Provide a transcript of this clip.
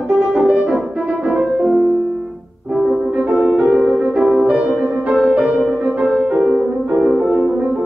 (no speech)